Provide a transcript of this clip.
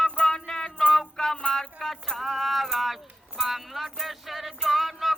জনগণের নৌকা মার্কা চাই, বাংলাদেশের জন।